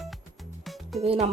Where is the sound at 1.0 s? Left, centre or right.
Right.